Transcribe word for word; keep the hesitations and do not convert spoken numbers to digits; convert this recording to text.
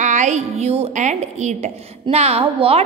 I, you and it. Now what